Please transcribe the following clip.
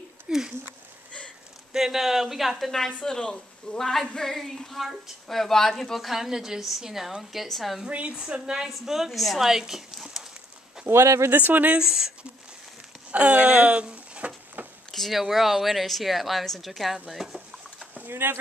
Then we got the nice little library part. Where a lot of people come to just, you know, get some... Read some nice books, like whatever this one is. Because, you know, we're all winners here at Lima Central Catholic. You never